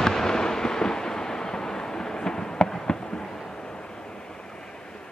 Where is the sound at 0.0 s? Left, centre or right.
Centre.